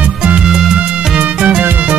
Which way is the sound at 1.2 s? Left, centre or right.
Right.